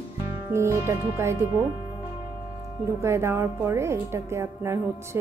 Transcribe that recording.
নিয়ে এটা ঢুকাই দেব। ঢুকায় দেওয়ার পরে এটাকে আপনার হচ্ছে।